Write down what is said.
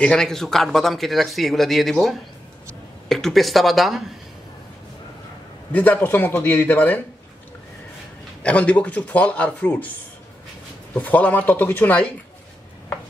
এখানে কিছু কাঠবাদাম কেটে রাখছি, এগুলো দিয়ে দিব। একটু পেস্তা বাদাম যে যার পছন্দ মতো দিয়ে দিতে পারেন। এখন দিব কিছু ফল আর ফ্রুটস। তো ফল আমার তত কিছু নাই।